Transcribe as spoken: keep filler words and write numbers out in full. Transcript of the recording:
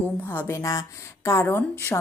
ঘুম হবে না, কারণ।